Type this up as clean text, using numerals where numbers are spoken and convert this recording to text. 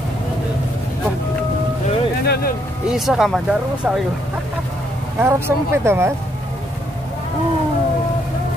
Wah. Iso ka Mas, ndak rusak iku. Ngarep sempit ta, Mas.